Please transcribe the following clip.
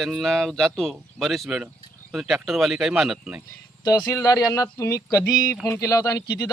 त्यांना जातो बरेच वेळ, पण ट्रॅक्टरवाले काही मानत नाही. तहसीलदार यांना तुम्ही कधी फोन केला होता आणि किती?